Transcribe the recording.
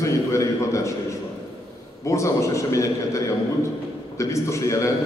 Bizonyító erejű hatása is van. Borzalmas eseményekkel teli a múlt, de biztos a jelen.